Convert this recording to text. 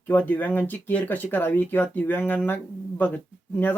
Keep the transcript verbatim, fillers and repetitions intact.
किंवा दिव्यांगांची केअर कशी करावी किंवा दिव्यांगांना बघण्याचा.